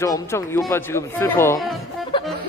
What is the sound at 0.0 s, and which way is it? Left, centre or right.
Speech, centre.